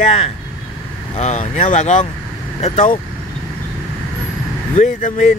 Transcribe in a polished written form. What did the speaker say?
Da nha bà con, nó tốt. Vitamin.